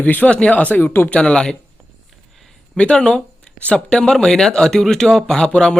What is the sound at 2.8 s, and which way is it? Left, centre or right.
Speech, left.